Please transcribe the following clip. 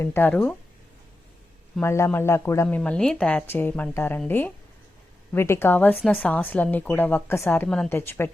తింటారు. మళ్ళా మళ్ళా కూడా మిమ్మల్ని తయారు చేయమంటారండి. వీటికి కావాల్సిన సాస్లన్నీ కూడా ఒక్కసారి మనం తెచ్చిపెట్టు.